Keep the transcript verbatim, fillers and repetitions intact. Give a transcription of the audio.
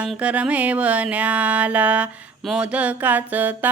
Shankar मेवण्याला मोदकाचं.